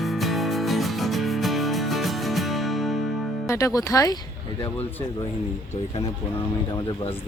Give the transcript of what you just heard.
এটা কোথায়? এটা বলছে রোহিণী। তো এখানে 15 মিনিট আমাদের বাস।